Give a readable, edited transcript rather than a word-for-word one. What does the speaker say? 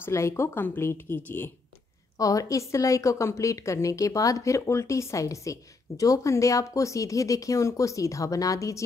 सिलाई को कंप्लीट कीजिए। और इस सिलाई को कंप्लीट करने के बाद फिर उल्टी साइड से जो फंदे आपको सीधे दिखे उनको सीधा बना दीजिए।